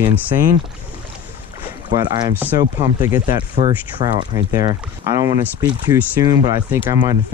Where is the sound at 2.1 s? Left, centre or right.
Centre.